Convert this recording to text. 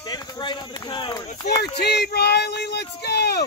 Stay to the right of the cone. 14, Riley, let's go!